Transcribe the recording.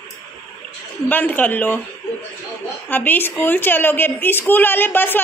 बंद कर लो। अभी स्कूल चलोगे, स्कूल वाले बस।